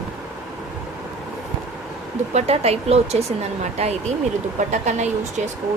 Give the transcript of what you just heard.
దుప్పట్టా టైప్లో వచ్చేసింది అనమాట ఇది. మీరు దుప్పట్టా కన్నా యూజ్ చేసుకోవచ్చు.